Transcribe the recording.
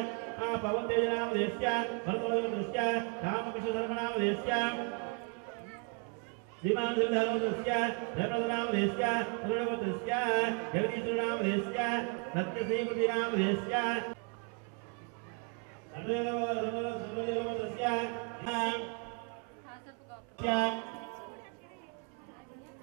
పవన్తేజనామధేయస్య భరతోదస్య Ramakrishna శర్మనామధేయస్య Shriman శ్రీధరోదస్య ధర్మనామధేయస్య కరుణగోత్రస్య జగదీశ్వరనామధేయస్య సత్యశ్రీపతినామధేయస్య సర్వదేవస్య.